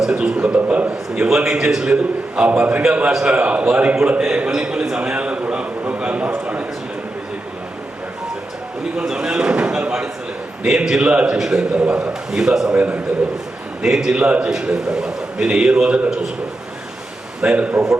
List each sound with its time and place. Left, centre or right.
0.0 s a man's voice: centre
0.3 s a sound: right
1.1 s a man's voice: centre
9.0 s a man's voice: centre
11.3 s a man's voice: centre
13.8 s a man's voice: centre
17.4 s a man's voice: centre